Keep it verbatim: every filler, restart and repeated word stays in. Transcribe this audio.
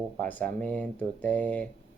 ปสเมนตุเต.